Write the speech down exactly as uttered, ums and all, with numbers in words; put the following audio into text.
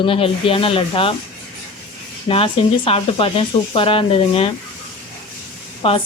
ஹெல்த்தியான லட்டா. நான் செஞ்சு சாப்பிட்டு பார்த்தேன், சூப்பராக இருந்ததுங்க.